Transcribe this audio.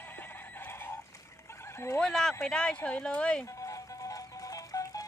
โอ้ยลากไปได้เฉยเลย